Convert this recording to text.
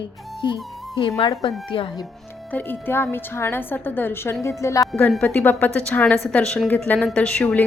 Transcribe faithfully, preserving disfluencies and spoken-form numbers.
ही हेमाडपंथी आहे. तर इथे आम्ही छान असं आता दर्शन घेतलेलं. गणपती बाप्पाचं छान असं दर्शन घेतल्यानंतर शिवलिंग.